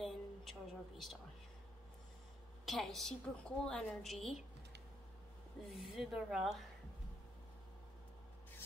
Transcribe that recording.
Charizard V-Star. Okay, super cool energy. Vibora.